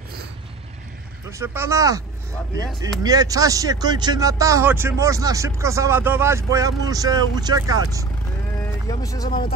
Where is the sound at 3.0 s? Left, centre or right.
Centre.